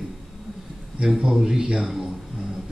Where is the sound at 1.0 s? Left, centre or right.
Centre.